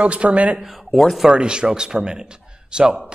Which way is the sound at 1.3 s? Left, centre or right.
Right.